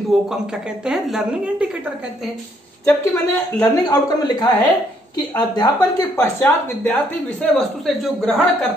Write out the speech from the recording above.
बिंदुओं को हम क्या कहते हैं? लर्निंग इंडिकेटर कहते हैं। जबकि मैंने लर्निंग आउटकम में लिखा है कि अध्यापन के पश्चात विद्यार्थी विषय वस्तु से जो ग्रहण।